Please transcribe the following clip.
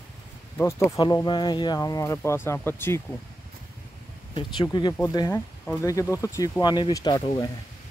दोस्तों फलों में ये हमारे पास है आपका चीकू, ये चीकू के पौधे हैं। और देखिए दोस्तों चीकू आने भी स्टार्ट हो गए हैं।